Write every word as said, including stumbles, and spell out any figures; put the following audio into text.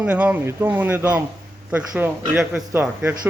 Не гам, і тому не дам. Так що якось так. Якщо